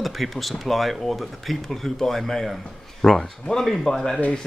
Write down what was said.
Other people supply, or that the people who buy may own. Right. And what I mean by that is